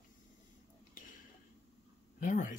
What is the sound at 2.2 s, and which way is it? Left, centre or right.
Speech, left.